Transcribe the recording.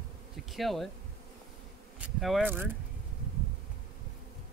to kill it. However,